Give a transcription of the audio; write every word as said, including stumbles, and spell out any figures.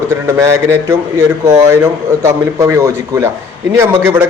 കൊടുത്തിട്ടുണ്ട്. മാഗ്നറ്റും ഈ ഒരു കോയിലും തമ്മിൽ ഇപ്പോൾ യോജിക്കൂല. ഇനി നമുക്ക് ഇവിടെ.